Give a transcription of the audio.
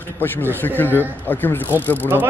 Kutup başımıza söküldü. Akümüzü komple buradan.